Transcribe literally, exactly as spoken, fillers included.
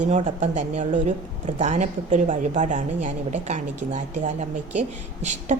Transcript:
അതിനോടൊപ്പം തന്നെയുള്ള ഒരു പ്രധാനപ്പെട്ടൊരു വഴിപാടാണ് ഞാനിവിടെ കാണിക്കുന്നത്. ആറ്റുകാലമ്മയ്ക്ക് ഇഷ്ടം.